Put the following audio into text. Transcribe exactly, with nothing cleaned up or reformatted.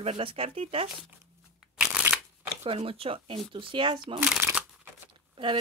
Ver las cartitas con mucho entusiasmo para ver.